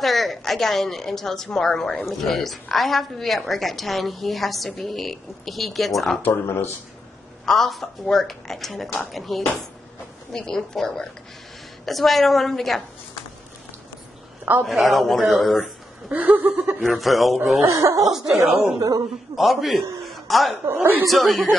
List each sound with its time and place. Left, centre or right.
0.0 s a woman's voice: centre
6.2 s speech: left
7.4 s a woman's voice: centre
14.6 s a woman's voice: centre
16.1 s a sound: right
16.8 s a woman's voice: centre
17.6 s speech: right
18.8 s a man's voice: right
19.3 s a woman's voice: centre
20.1 s a sound: centre
20.6 s speech: right
21.1 s a woman's voice: centre